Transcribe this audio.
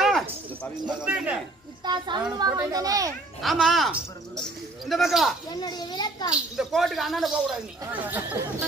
ஆமா, இந்த பக்கம் என்னுடைய விளக்கம். இந்த கோட்டுக்கு அண்ணாண்ட போக கூடாது நீ.